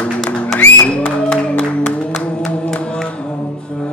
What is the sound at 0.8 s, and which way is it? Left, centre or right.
Music, left.